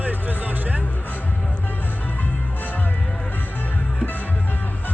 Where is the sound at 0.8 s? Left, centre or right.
Left.